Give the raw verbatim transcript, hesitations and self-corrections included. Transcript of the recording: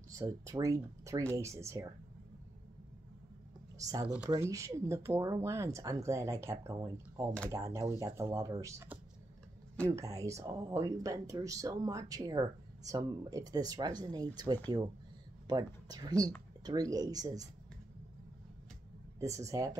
So three, three aces here. Celebration, the Four of Wands. I'm glad I kept going. Oh my God, now we got the Lovers. You guys, oh, you've been through so much here. Some, if this resonates with you, but three, three aces. This is happening.